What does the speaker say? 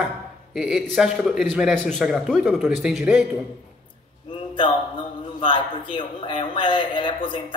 Você acha que eles merecem justiça gratuita, doutor? Eles têm direito? Então, não vai, porque uma ela é aposentada.